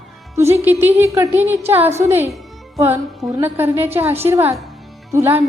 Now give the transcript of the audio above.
तुझी कितीही कठीण इच्छा असू दे, पण पूर्ण करण्याचे आशीर्वाद तुला.